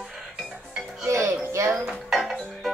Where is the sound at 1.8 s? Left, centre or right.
Centre.